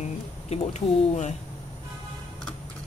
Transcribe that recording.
Cái bộ thu này.